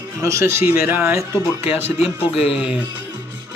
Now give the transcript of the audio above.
No sé si verá esto porque hace tiempo que